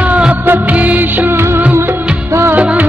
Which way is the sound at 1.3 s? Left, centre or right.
Right.